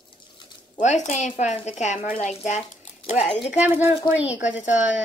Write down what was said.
Why are you standing in front of the camera like that? Well, the camera's not recording you because it's on.